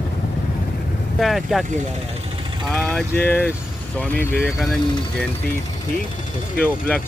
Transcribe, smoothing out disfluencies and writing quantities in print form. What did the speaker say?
क्या किया जा रहा है आज? स्वामी विवेकानंद जयंती थी, उसके उपलक्ष्य।